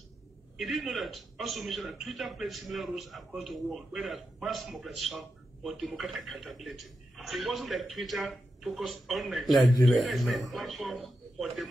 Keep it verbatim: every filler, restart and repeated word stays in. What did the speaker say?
He didn't know that also mentioned that Twitter played similar roles across the world, whereas mass mobilization for democratic accountability. So it wasn't like Twitter focused on Nigeria. Twitter is Nigeria, no. a platform for democracy.